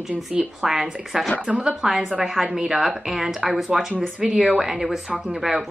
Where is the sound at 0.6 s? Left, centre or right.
Centre.